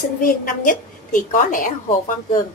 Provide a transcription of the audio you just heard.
Sinh viên năm nhất thì có lẽ Hồ Văn Cường.